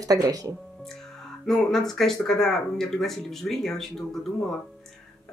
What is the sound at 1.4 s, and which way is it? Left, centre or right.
Speech, centre.